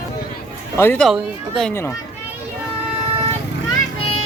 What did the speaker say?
Oh, dito, ito tayo nyo, no?